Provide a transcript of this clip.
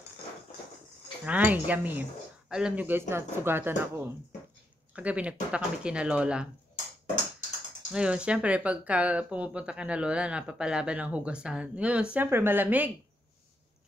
Ay, yummy. Alam nyo guys, nasugatan ako. Kagabi nagpunta kami kina Lola. Ngayon, syempre, pagka pumupunta ka na Lola, napapalaban ng hugasan. Ngayon, syempre, malamig.